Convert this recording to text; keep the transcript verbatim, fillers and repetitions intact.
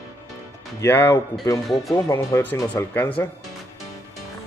Ya ocupé un poco, vamos a ver si nos alcanza.